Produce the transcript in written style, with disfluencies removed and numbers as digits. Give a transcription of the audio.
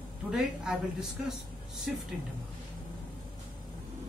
Today I will discuss shift in demand.